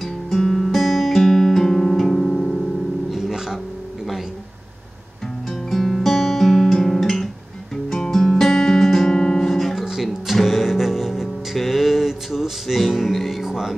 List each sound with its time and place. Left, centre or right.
0.0 s guitar: centre
3.1 s music: centre
5.5 s guitar: centre
9.8 s music: centre